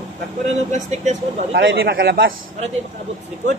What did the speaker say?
Takbo na ng plastic desk ba? Para hindi makalabas. Para hindi makaabot sa likod.